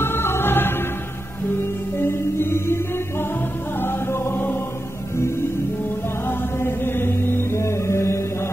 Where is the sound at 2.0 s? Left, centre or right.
Left.